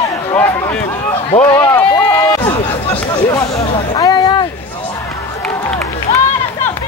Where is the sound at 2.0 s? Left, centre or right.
Centre.